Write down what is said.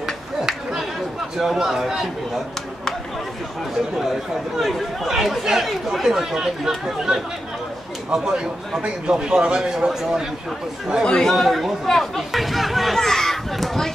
Yeah. Do you know what though? Simple though. Simple though, they played the ball across the front. I think you looked offside. I think it was offside. I don't think the line you should have put it. Whatever it was, it wasn't.